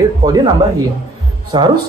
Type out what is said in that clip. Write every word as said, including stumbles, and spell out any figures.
Kalau dia nambahin, seharusnya.